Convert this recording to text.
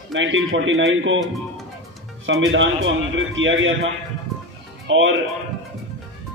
1949 को संविधान को अंगीकृत किया गया था और।